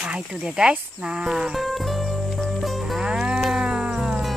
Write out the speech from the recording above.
Nah, itu dia guys. Nah.